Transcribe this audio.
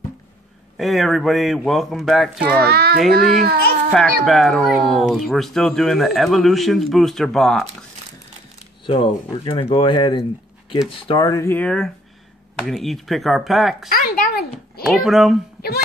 Hey everybody, welcome back to our daily pack battles. We're still doing the Evolutions booster box. So we're going to go ahead and get started here. We're going to each pick our packs, open them,